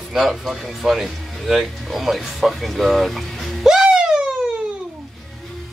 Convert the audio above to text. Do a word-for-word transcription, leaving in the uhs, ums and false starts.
Not fucking funny. Like, oh my fucking god. Woo!